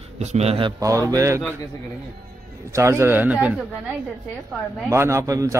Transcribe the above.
इसमें है power bank, charger है ना, पिन होगा ना इधर से पावर बैंक। बाद में आप अभी।